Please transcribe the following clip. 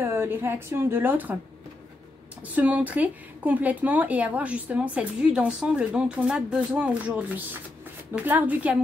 Les réactions de l'autre, se montrer complètement et avoir justement cette vue d'ensemble dont on a besoin aujourd'hui. Donc l'art du